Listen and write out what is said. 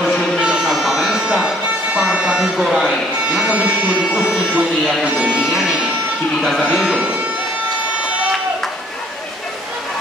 Siódmy Michał Pawęska, Sparta Biłgoraj. Janowic Śród, ósmy płynie Jakub Ziemianin, Kimita Zawierzów.